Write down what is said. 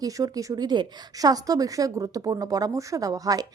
কিশোর কিশোরীদের স্বাস্থ্য বিষয়ে গুরুত্বপূর্ণ পরামর্শ দেওয়া হয়।